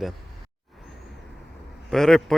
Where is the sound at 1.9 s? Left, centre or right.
Centre.